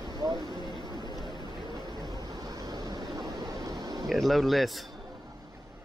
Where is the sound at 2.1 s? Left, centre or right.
Right.